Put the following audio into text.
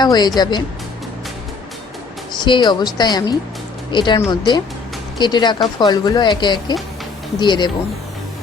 হয়ে যাবে, সেই অবস্থায় আমি এটার মধ্যে কেটে রাখা ফলগুলো একে একে দিয়ে দেব।